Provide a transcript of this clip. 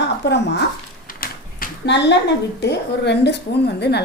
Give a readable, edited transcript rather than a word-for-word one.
அப்புறமா நல்லெண்ணெய் விட்டு ஒரு 2 ஸ்பூன் வந்து.